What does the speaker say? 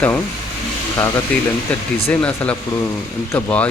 కాకతీయులు ఎంత డిజైన్ అసలు అప్పుడు ఎంత బాగా.